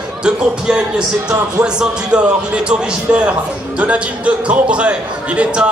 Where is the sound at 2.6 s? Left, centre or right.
Centre.